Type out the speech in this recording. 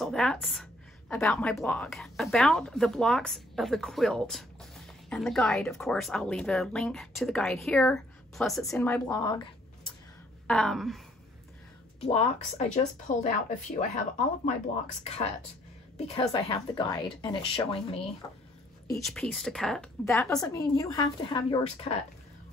So that's about my blog. About the blocks of the quilt and the guide, of course, I'll leave a link to the guide here. Plus it's in my blog. Blocks, I just pulled out a few. I have all of my blocks cut because I have the guide and it's showing me each piece to cut. That doesn't mean you have to have yours cut.